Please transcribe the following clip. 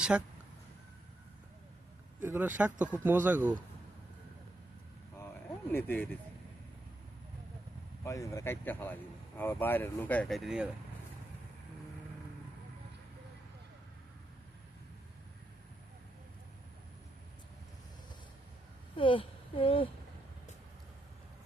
শাক, এগুলো শাক তো খুব মজা গো। হ্যাঁ, এমনিতে কাইটটা ফালাই দিল, আবার বাইরের লোকায় কাইটে নিয়ে যায়।